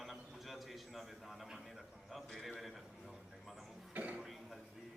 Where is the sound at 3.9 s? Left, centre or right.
Right.